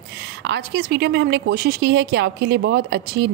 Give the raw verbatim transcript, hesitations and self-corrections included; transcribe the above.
आज की इस वीडियो में हमने कोशिश की है कि आपके लिए बहुत अच्छी।